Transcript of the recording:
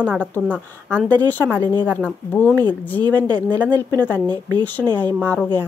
നടത്തുന്ന അന്തരീക്ഷ മലിനീകരണം ഭൂമിയിൽ ജീവന്റെ നിലനിൽപ്പിനു തന്നെ ഭീഷണിയായി മാറുകയാണ്.